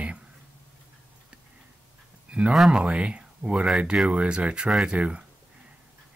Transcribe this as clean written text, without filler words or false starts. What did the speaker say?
Normally, what I do is I try to